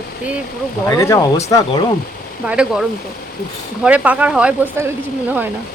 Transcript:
পুরো গরম। বাইরে যা অবস্থা, গরম। বাইরে গরম তো, ঘরে পাকার হাওয়ায় বসে থাকলে কিছু মনে হয় না।